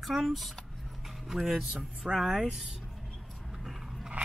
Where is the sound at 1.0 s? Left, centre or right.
Centre.